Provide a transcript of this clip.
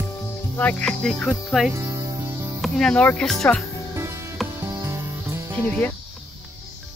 Like they could play in an orchestra. Can you hear?